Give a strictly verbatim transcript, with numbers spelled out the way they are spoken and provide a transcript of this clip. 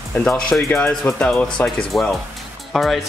And I'll show you guys what that looks like as well. Alright,